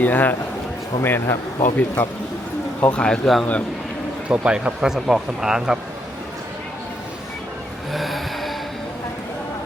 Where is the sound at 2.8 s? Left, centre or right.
Centre.